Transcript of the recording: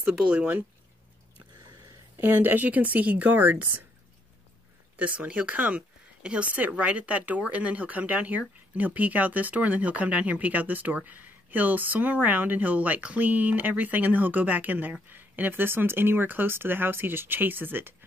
The bully one. And as you can see, he guards this one. He'll come and he'll sit right at that door, and then he'll come down here and he'll peek out this door, and then he'll come down here and peek out this door. He'll swim around and he'll like clean everything, and then he'll go back in there. And if this one's anywhere close to the house, he just chases it.